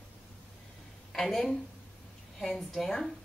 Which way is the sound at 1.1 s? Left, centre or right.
Centre.